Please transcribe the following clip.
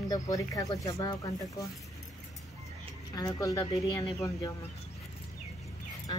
ᱫᱚ ᱯᱚᱨᱤᱠᱠᱷᱟ ᱠᱚ ᱪᱟᱵᱟᱣ ᱟᱠᱟᱱ ᱛᱟᱠᱚᱣᱟ᱾ ᱟᱫᱚ ᱠᱚ ᱞᱟᱹᱭᱫᱟ ᱵᱤᱨᱭᱟᱱᱤ ᱵᱚᱱ ᱡᱚᱢᱟ᱾